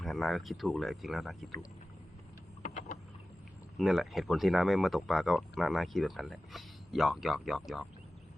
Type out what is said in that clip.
น้าก็คิดถูกเลยจริงแล้วน้าคิดถูก นี่แหละเหตุผลที่น้าไม่มาตกปลาก็น้าคิดแบบนั้นแหละหยอกหยอกหยอกหยอก